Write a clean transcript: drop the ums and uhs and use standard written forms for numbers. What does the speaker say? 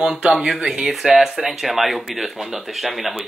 Mondtam, jövő hétre szerencsére már jobb időt mondott, és remélem, hogy